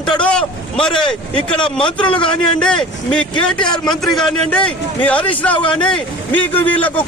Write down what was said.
ఉంటాడు. మరి ఇక్కడ మంత్రులు కానివ్వండి, మీ కేటీఆర్ మంత్రి కానివ్వండి, మీ హరీష్ రావు కానీ, మీకు వీళ్లకు.